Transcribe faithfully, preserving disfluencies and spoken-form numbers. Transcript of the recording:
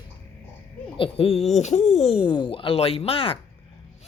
โอ้โห อร่อยมาก